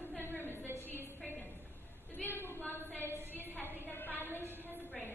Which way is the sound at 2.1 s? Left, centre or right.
Left.